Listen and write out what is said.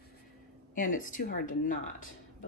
And it's too hard to not.